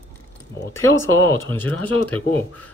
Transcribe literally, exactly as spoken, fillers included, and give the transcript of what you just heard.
뭐 태워서 전시를 하셔도 되고.